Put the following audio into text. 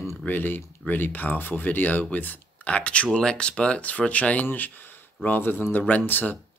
Really, really powerful video with actual experts for a change, rather than the renter.